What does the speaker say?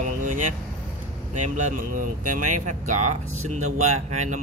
Mọi người nhé, em lên mọi người một cái máy phát cỏ Shindaiwa 250.